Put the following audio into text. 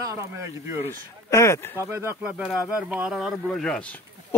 Aramaya gidiyoruz. Evet. Kabedak'la beraber mağaraları bulacağız.